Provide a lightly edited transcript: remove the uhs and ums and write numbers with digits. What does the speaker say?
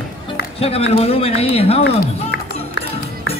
Chécame el volumen ahí, vámonos.